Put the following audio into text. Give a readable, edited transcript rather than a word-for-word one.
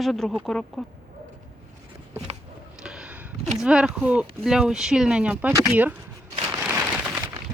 Другу коробку. Зверху для ущільнення папір.